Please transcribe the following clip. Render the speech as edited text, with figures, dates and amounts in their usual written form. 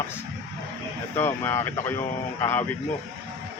Ito, makakita ko yung kahawig mo.